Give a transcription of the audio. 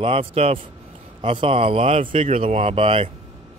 A lot of stuff. I saw a lot of figures a while by.